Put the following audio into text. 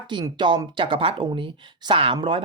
กิ่งจอมจักรพรรดิองค์นี้ 300